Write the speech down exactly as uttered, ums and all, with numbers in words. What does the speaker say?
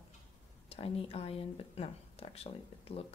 Tiny eye in, but no, it actually it looks.